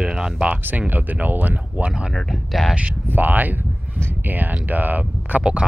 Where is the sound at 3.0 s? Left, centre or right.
Right.